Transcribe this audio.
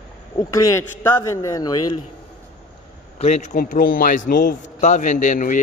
O cliente tá vendendo ele. O cliente comprou um mais novo, tá vendendo ele.